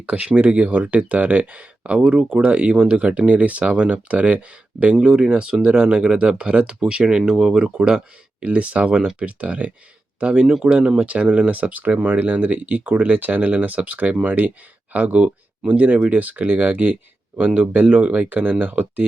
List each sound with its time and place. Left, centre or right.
0.0 s speech: right